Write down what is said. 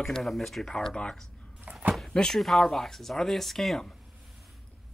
Looking at a mystery power box. Mystery power boxes, are they a scam?